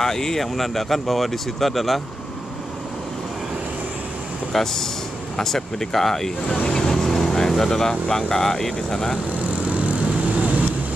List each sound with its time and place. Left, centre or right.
0.0 s speech: centre
4.5 s speech: centre
6.7 s vehicle: centre
7.3 s speech: centre
9.6 s vehicle: right